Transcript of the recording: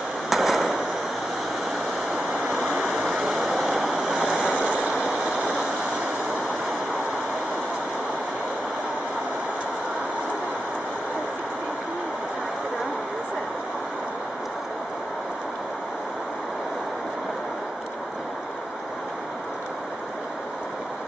(no speech)